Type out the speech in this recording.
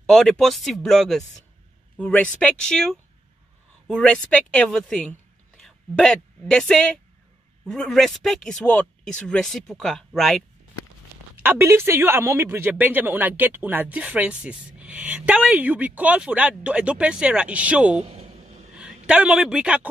Or the positive bloggers. We respect you. We respect everything. But they say respect is what? Is reciprocal, right? I believe say you and Mommy Bridget Benjamin una get una differences. That way you be called for that Dope Sarah is show. That way Mommy Brika.